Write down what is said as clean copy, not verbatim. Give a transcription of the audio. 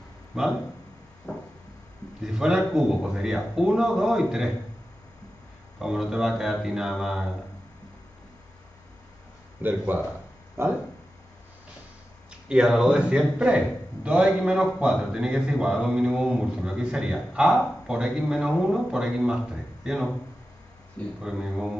¿Vale? Y si fuera el cubo, pues sería 1, 2 y 3. Como no te va a quedar a ti nada más del cuadrado, ¿vale? Y ahora lo de siempre, 2x menos 4 tiene que ser igual a los mínimos múltiplos. Aquí sería a por x menos 1 por x más 3, ¿sí o no? Sí. Por el mínimo.